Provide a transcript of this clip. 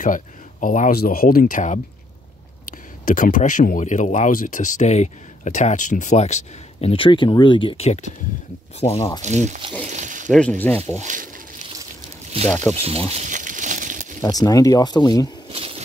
cut allows the holding tab, the compression wood, it allows it to stay attached and flex, and the tree can really get kicked and flung off. I mean, there's an example. Back up some more. That's 90 off the lean.